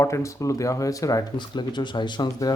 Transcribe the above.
ইম্পর্টেন্টসগুলো দেওয়া হয়েছে, রাইটিং স্কিলে কিছু সাজেশনস দেওয়া।